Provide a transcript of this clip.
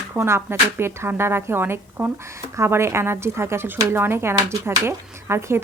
আপনাকে পেট ঠান্ডা রাখে, অনেকক্ষণ খাবারে এনার্জি থাকে, আসলে শরীরে অনেক এনার্জি থাকে আর খেতে।